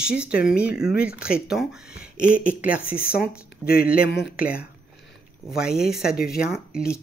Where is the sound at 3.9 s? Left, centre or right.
Left.